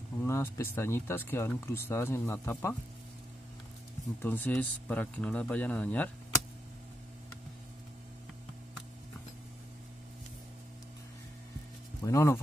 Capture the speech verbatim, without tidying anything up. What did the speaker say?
Unas pestañitas que van incrustadas en la tapa. Entonces, para que no las vayan a dañar. Bueno, no.